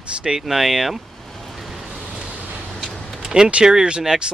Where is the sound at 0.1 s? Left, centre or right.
Right.